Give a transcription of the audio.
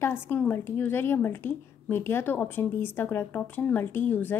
Tasking, multi user या multi media. तो option B is the correct option, multi user।